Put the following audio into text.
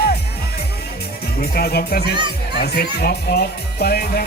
เบอร์ 9ของตาสิทธิ์ตาสิทธิ์ล็อกออกไปทาง